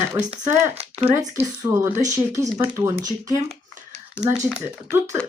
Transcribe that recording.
Ось це турецькі солодощі, якісь батончики. Значить, тут.